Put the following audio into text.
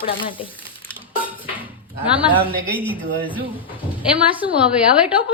આપણા માટે. મામા. ગામને કહી દીધું, હવે શું? એમાં શું હવે? હવે ટોપલો.